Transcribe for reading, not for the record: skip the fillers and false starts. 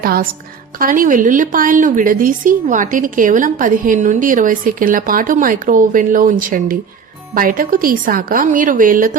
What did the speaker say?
Task. కానీ వెల్లుల్లిపాయలను విడదీసి వాటిని కేవలం 15 నుండి 20 సెకండ్ల పాటు మైక్రో ఓవెన్లో ఉంచండి. బయటకు తీసాక మీరు వేళ్లతో